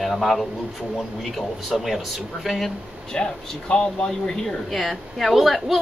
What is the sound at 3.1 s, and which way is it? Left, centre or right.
Speech, centre.